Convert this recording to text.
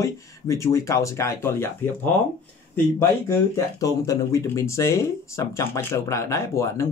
វាជួយកោសិកាឲ្យតុល្យភាពផង។ ទី3 គឺតាក់ទងទៅនឹងវីតាមីន C សំចាំបាច់ត្រូវប្រើដែរ ព្រោះអានឹង